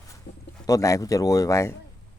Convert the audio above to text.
ต้นไหนคุณจะโรยไว้